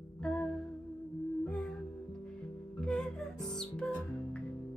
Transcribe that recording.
Amend this book.